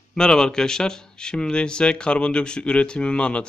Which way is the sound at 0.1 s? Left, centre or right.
Centre.